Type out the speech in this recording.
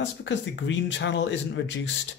That's because the green channel isn't reduced.